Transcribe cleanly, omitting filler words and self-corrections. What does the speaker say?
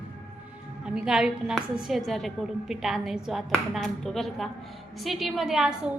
आम्ही गावी पण असं शेजाऱ्याकडून पीठ आणायचो, आता पण आणतो बरं का. सिटीमध्ये असं.